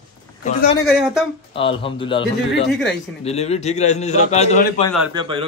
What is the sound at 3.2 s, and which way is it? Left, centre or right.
A man's voice, centre.